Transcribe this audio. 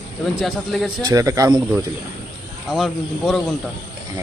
এবং চেঁচাত লেগেছে। ছেলেটা কার মুখ ধরেছিল? আমার বড় বোনটা।